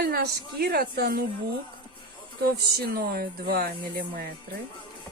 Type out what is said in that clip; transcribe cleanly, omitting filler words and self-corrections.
Шкіра та нубук товщиною 2 мм.